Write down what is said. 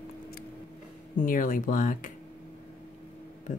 Nearly black. But